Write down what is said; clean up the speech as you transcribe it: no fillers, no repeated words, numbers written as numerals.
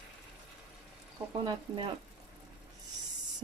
Coconut milk.